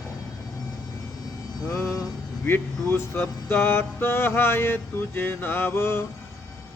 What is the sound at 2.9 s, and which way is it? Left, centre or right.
Mantra, left.